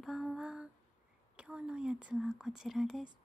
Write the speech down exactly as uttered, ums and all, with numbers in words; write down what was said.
ばんは。今日のやつはこちらです。